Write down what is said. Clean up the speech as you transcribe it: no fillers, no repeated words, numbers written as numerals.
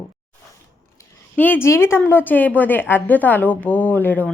నీ జీవితంలో చేయబోయే అద్భుతాలు బోలెడు.